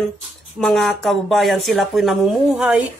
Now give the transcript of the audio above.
Mga kababayan, sila po'y namumuhay.